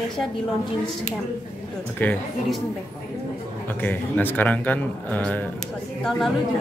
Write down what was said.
Indonesia di Longines Camp. Oke. Di Riesenbeck. Oke. Nah sekarang kan Sorry, tahun lalu juga.